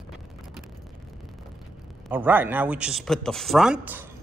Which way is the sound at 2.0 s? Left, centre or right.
Centre.